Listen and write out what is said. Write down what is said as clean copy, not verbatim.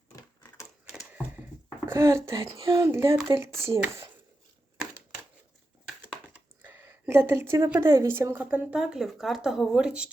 Карта дня для тельців. Для тельців випадає вісімка пентаклів. Карта говорить,